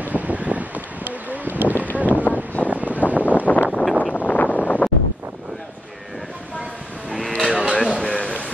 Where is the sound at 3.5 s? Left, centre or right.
Left.